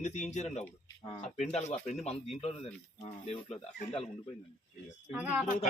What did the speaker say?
పిండి తీయించారండి అప్పుడు. ఆ పిండి అలాగ, ఆ పిండి మన దీంట్లోనేదండి, లేఅవుట్లో ఆ పిండి అలాగ ఉండిపోయిందండి.